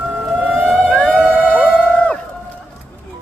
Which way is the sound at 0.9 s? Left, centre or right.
Centre.